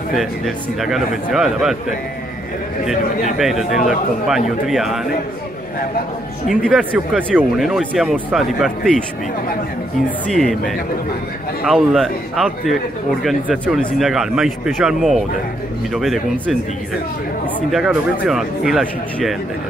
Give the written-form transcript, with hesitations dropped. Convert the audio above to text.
Del sindacato pensionario, da parte ripeto, del compagno Triani. In diverse occasioni noi siamo stati partecipi insieme alle altre organizzazioni sindacali, ma in special modo, mi dovete consentire, il sindacato pensionato e la CGIL.